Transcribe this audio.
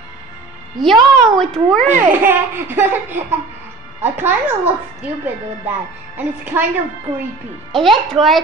Yo, it worked! I kind of look stupid with that, and it's kind of creepy. Is it working?